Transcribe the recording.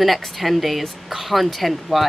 The next 10 days, content-wise.